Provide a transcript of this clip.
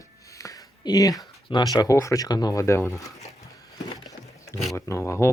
І наша гофрочка нова, де вона? Ну, от нова.